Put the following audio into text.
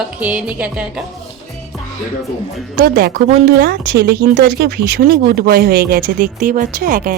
খেয়ে নিক একা একা। তো দেখো বন্ধুরা, ছেলে কিন্তু আজকে ভীষণই গুড বয় হয়ে গেছে, দেখতেই পাচ্ছ একা।